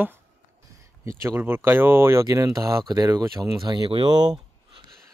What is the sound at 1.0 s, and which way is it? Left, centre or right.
Speech, right.